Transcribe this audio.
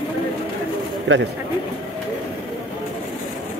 Gracias.